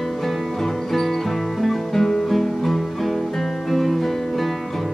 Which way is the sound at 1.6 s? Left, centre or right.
Centre.